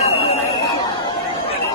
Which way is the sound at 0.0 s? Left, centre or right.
Centre.